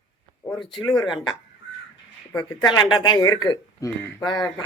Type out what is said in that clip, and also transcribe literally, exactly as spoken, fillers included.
ஒரு சிலுவர் அண்டா. இப்போ பித்தளை அண்டா தான் இருக்குது. ம். இப்போ.